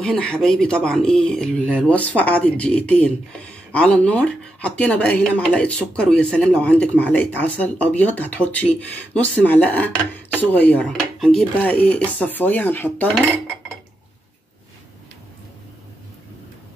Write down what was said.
هنا حبايبي طبعا إيه الوصفة قعدت دقيقتين على النار. حطينا بقى هنا معلقه سكر، ويا سلام لو عندك معلقه عسل أبيض هتحطي نص معلقه صغيرة. هنجيب بقى إيه الصفايه هنحطها.